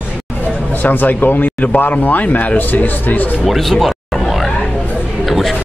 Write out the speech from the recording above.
It sounds like only the bottom line matters to these. What is the bottom line? Which